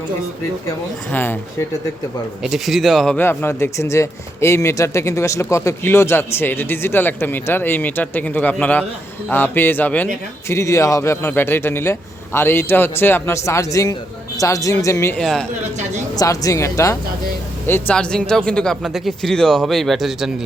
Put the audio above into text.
Speed কেমন সেটা দেখতে পারবেন। এটি ফ্রি দেওয়া হবে। আপনারা দেখছেন যে এই মিটারটা কিন্তু আসলে কত কিলো যাচ্ছে, এটা ডিজিটাল একটা মিটার। এই মিটারটা কিন্তু আপনারা পেয়ে যাবেন, ফ্রি দেওয়া হবে আপনার ব্যাটারিটা নিলে। আর এইটা হচ্ছে আপনার চার্জিং যে চার্জিং একটা, এই চার্জিংটাও কিন্তু আপনাদেরকে ফ্রি দেওয়া হবে এই ব্যাটারিটা নিলে।